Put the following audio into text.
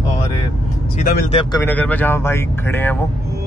और सीधा मिलते हैं अब कविनगर में, जहाँ भाई खड़े हैं वो।